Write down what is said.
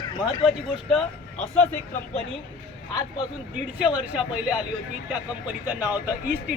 महत्वाची गोष्ट, असंच एक कंपनी आजपासून 150 वर्षा पहिले आली होती. त्या कंपनीचं नाव होतं ईस्ट.